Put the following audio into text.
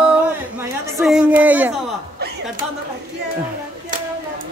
Sin ella. Cantando la quiero, la quiero, la.